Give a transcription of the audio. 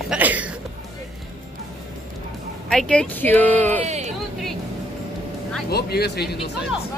I get cute. 2, 3. Well, you guys facing those sides.